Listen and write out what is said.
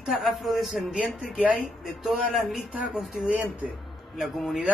Afrodescendiente que hay de todas las listas a constituyentes. La comunidad.